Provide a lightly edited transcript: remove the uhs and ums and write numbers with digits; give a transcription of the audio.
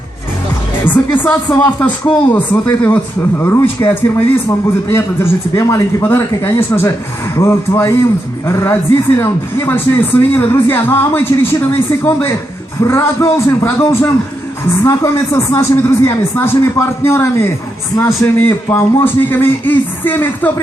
Записаться в автошколу с вот этой вот ручкой от фирмы Висман будет приятно. Держи тебе маленький подарок и, конечно же, твоим родителям небольшие сувениры, друзья. Ну а мы через считанные секунды продолжим знакомиться с нашими друзьями, с нашими партнерами, с нашими помощниками и с теми, кто